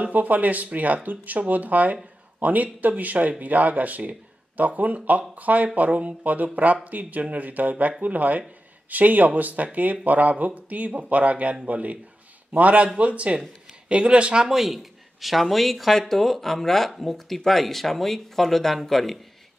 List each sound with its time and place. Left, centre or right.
0.1 s a man's voice: right
14.4 s speech: centre